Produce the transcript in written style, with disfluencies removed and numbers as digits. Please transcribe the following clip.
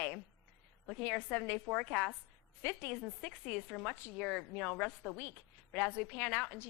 Looking at your 7-day forecast, 50s and 60s for much of your, rest of the week. But as we pan out into